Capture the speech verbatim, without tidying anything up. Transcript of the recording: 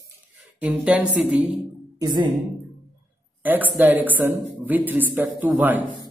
Intensity is in x direction with respect to y.